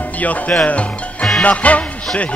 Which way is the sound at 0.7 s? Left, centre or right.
Left.